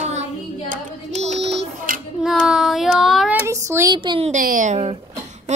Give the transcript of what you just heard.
Please. No, you're already sleeping there.